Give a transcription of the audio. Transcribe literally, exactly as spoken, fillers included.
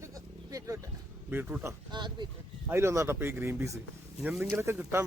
Beetroot. ബീട്രൂട്ടാ. ആ, അത് beetroot. അതിലൊന്നാട്ടപ്പ ഈ ഗ്രീൻ പീസ്. ഇനി എന്തെങ്കിലുമൊക്കെ കിട്ടാൻ.